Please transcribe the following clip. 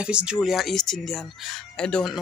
If it's Julie or East Indian, I don't know.